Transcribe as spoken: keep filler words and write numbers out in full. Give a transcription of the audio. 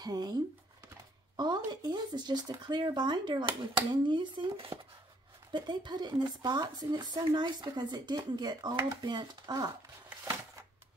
Came. All it is is just a clear binder like we've been using, but they put it in this box, and it's so nice because it didn't get all bent up.